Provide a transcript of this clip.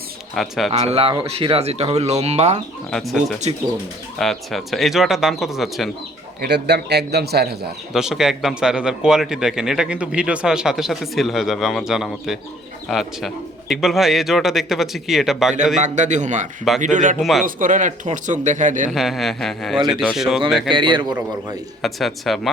আচ্ছা আচ্ছা। আর লাহ সিরাজ এটা হবে লম্বা, বুক চিকন। আচ্ছা আচ্ছা, এই জোড়াটার দাম কত চাচ্ছেন? এটার দাম একদম 4000। দর্শক একদম 4000। কোয়ালিটি দেখেন, এটা কিন্তু ভিডিও ছাড়ার সাথে সাথে সেল হয়ে যাবে আমার জানা মতে। আচ্ছা ইকবাল ভাই, এই জোড়াটা দেখতে পাচ্ছি কি এটা বাগদাদি? বাগদাদি হোমার। বাগদাদি হোমার। ক্লোজ করেন আর ঠোঁট চোখ দেখায় দেন। হ্যাঁ হ্যাঁ হ্যাঁ হ্যাঁ, কোয়ালিটি সেরকম, দর্শক দেখেন ক্যারিয়ার বরাবর ভাই। আচ্ছা আচ্ছা।